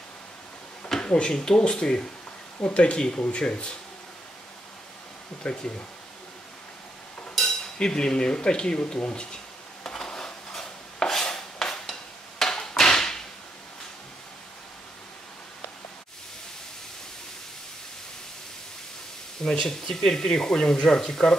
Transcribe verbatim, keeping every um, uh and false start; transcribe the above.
Очень толстые. Вот такие получаются. Вот такие. И длинные. Вот такие вот ломтики. Значит, теперь переходим к жарке картофеля.